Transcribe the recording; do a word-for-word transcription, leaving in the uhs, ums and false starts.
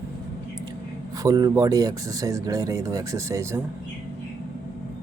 Full body exercise ಗೆಳೆಯರೆ ಇದು exercise.